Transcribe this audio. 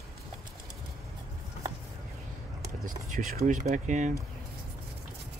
Put these two screws back in.